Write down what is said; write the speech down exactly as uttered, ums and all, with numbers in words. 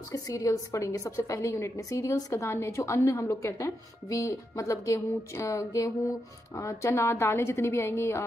उसके सीरियल्स पढ़ेंगे। सबसे पहले यूनिट में सीरियल्स का धान्य, जो अन्न हम लोग कहते हैं, वी मतलब गेहूं, गेहूं, चना, दालें जितनी भी आएंगी।